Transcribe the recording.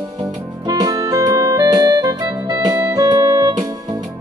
(no speech)